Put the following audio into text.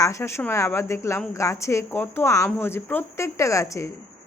আসার সময় আবার দেখলাম গাছে কত আম হয়েছে, প্রত্যেকটা গাছে।